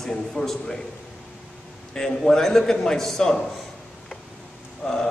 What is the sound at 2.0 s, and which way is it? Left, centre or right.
A man's voice, centre.